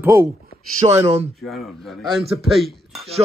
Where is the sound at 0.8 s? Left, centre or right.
Right.